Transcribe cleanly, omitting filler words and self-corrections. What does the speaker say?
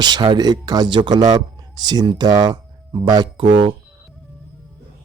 শারীরিক কার্যকলাপ, চিন্তা, বাক্য।